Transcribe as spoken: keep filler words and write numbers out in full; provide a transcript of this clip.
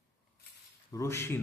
রশ্মি।